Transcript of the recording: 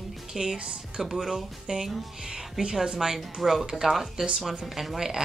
case caboodle thing because mine broke. I got this one from NYX.